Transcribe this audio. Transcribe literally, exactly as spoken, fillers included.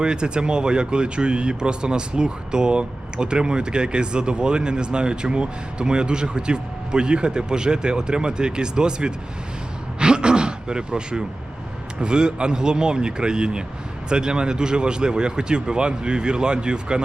Ця мова, я коли чую її просто на слух, то отримую таке якесь задоволення, не знаю чому. Тому я дуже хотів поїхати, пожити, отримати якийсь досвід. Перепрошую, в англомовній країні. Це для мене дуже важливо. Я хотів би в Англію, в Ірландію, в Канаду.